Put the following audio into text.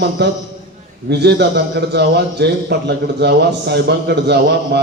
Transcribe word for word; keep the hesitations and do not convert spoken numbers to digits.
म्हणतात, विजयदादांकडे जावा, जयंत पाटलाकडे जावा, साहेबांकडे जावा.